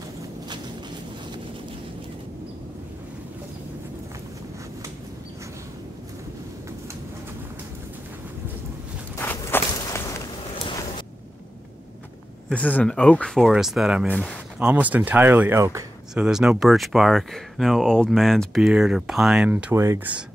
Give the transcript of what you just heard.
This is an oak forest that I'm in, almost entirely oak. So there's no birch bark, no old man's beard or pine twigs.